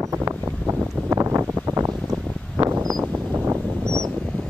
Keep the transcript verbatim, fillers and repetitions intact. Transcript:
(no speech)